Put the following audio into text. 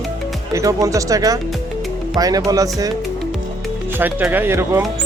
এটাও 50 টাকা। পাইনাপল আছে 60 টাকা এরকম।